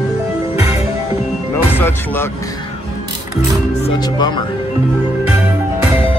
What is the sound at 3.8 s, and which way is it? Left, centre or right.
Speech, centre.